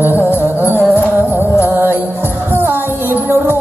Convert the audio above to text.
ยให้รู้